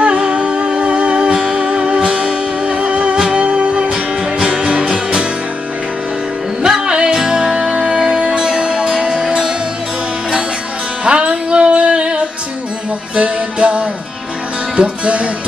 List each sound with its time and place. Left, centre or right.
0.0 s music: right
1.3 s music: centre
3.9 s music: centre
6.6 s music: centre
11.1 s music: right